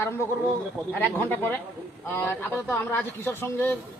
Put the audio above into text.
আরম্ভ করবো আর 1 ঘন্টা পরে। আর আপাতত আমরা আছি কিশোর সঙ্ঘের।